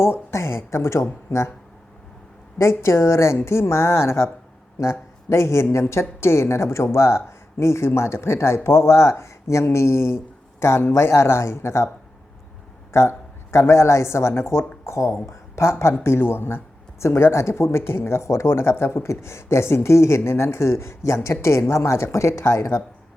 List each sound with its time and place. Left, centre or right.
0.0 s speech: left
2.6 s speech: left
12.9 s speech: left
15.3 s a sound: left
16.0 s speech: left